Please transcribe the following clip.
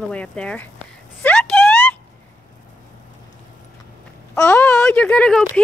The way up there. Sookie! Oh, you're gonna go pee.